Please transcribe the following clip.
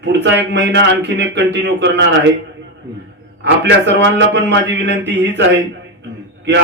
पुढचा एक महिना आणखीन एक कंटिन्यू करणार आहे. आपल्या सर्वांना पण माझी विनंती हीच आहे की.